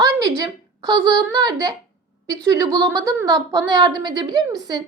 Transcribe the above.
Anneciğim, kazağım nerede? Bir türlü bulamadım da bana yardım edebilir misin?